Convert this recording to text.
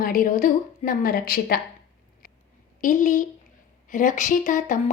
ಮಾಡಿರೋದು ನಮ್ಮ ರಕ್ಷಿತಾ. ಇಲ್ಲಿ ರಕ್ಷಿತಾ ತಮ್ಮ.